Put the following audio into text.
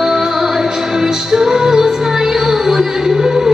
Мечту свою.